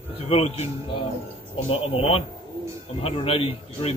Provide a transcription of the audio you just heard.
It's a village on the line, on the 180 degree.